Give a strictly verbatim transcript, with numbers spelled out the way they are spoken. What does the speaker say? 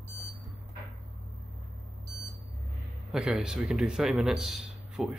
Okay, so we can do thirty minutes, forty.